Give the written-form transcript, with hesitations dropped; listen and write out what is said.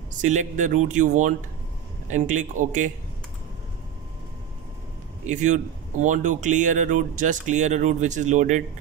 Select the route you want and click OK. If you want to clear a route, just clear a route which is loaded.